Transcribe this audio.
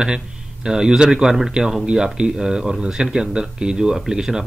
है, user requirement क्या होंगी आपकी ऑर्गेनाइजेशन के अंदर कि जो एप्लीकेशन।